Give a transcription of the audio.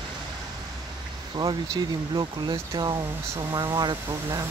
Probabil cei din blocul ăsta au o mai mare problemă.